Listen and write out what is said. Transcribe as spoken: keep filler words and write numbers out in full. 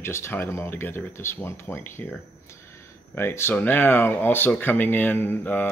Just tie them all together at this one point here. Right, so now also coming in uh,